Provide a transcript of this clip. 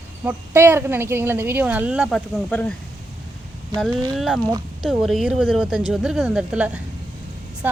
மொட்டையாக இருக்குன்னு நினைக்கிறீங்களா? இந்த வீடியோ நல்லா பார்த்துக்கோங்க. பாருங்கள், நல்லா மொட்டு ஒரு 20-25 வந்துருக்குது அந்த இடத்துல.